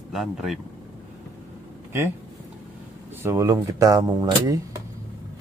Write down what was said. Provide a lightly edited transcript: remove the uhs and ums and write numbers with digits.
dan rem. Oke, sebelum kita memulai,